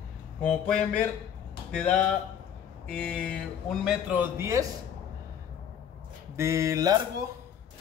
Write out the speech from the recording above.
Como pueden ver, te da 1,10 m de largo.